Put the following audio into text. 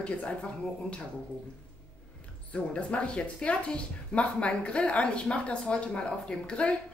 Jetzt einfach nur untergehoben. So, und das mache ich jetzt fertig, mache meinen Grill an. Ich mache das heute mal auf dem Grill.